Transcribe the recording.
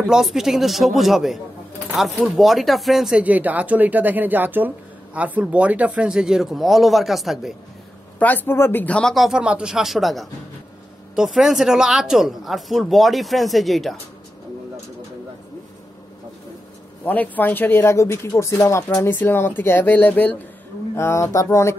Blouse পিসটা কিন্তু সবুজ হবে। আর ফুল বডিটা ফ্রেন্ডস এই যে এটা আঁচল, এটা দেখেন এই যে আঁচল, আর ফুল বডিটা ফ্রেন্ডস এই যে এরকম অল ওভার কাজ থাকবে। প্রাইস পড়বে বিগ ধামাকা অফার মাত্র 700 টাকা। তো ফ্রেন্ডস এটা হলো আঁচল আর full body friends এই যে এটা অনেক ফাইন শাড়ি, এর আগেও বিক্রি করছিলাম, আপনারা নিয়েছিলেন আমার থেকে অ্যাভেলেবেল। তারপর অনেক।